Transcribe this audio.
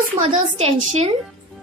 Mother's tension.